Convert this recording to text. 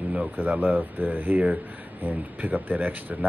Because I love to hear and pick up that extra